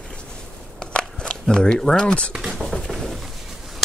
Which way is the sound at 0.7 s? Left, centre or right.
Left.